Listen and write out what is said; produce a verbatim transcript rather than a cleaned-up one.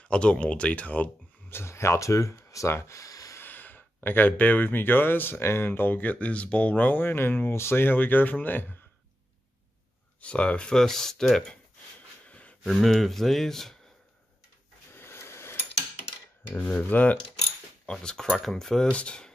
I'll do it more detailed how to. So, okay, bear with me guys, and I'll get this ball rolling and we'll see how we go from there. So first step, remove these, remove that. I'll just crack them first.